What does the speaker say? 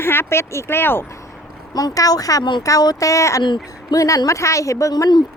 หาเป็ดอีกแล้ว หม่องเก่าค่ะหม่องเก่าแต่อันมื้อนั้นมาถ่ายให้เบิ่งมัน